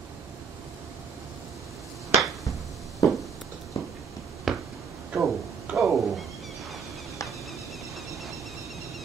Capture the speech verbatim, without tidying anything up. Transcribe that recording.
Go, go.